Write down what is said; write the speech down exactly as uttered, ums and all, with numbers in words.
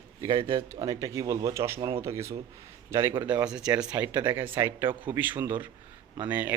গাড়িতে অনেকটা কি বলবো চশমার মতো কিছু জারি করে দেওয়া আছে। চেয়ারের সাইডটা দেখায়, সাইডটাও খুবই সুন্দর, মানে।